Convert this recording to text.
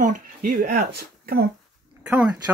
On, you out. Come on. Come on, Charlie.